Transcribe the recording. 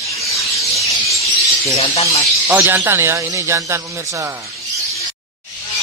Oke. Jantan, Mas. Oh, jantan ya. Ini jantan pemirsa.